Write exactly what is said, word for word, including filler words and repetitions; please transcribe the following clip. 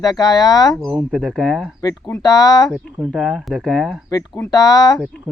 పెద్దకాయ. ఓం పెద్దకాయ. పెట్టుకుంటా. పెట్టుకుంటా పెద్దకాయ. పెట్టుకుంటా. పెట్టుకుంటా.